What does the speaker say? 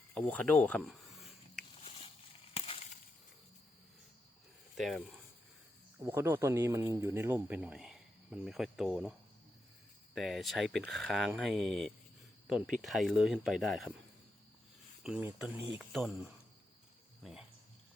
อะโวคาโดครับ แต่ อะโวคาโดต้นนี้มันอยู่ในร่มไปหน่อย มันไม่ค่อยโตเนาะ แต่ใช้เป็นค้างให้ ต้นพริกไทยเลื้อยขึ้นไปได้ครับ มันมีต้นนี้อีกต้น นี่